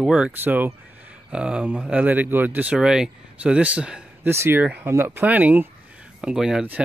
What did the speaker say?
Work, so I let it go to disarray. So this year I'm not planning on going out of town.